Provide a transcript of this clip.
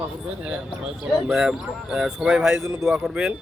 সবাই ভাইয়ের জন্য দোয়া করবেন।